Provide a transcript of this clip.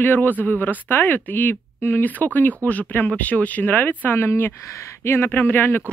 Розовые вырастают и, ну, нисколько не хуже. Прям вообще очень нравится она мне. И она прям реально